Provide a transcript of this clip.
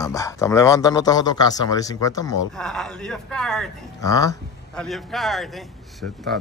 Estamos levantando outra rodocaçamba ali, 50 molas. Ali vai ficar arte, hein? Hã? Ali vai ficar arte, hein? Você tá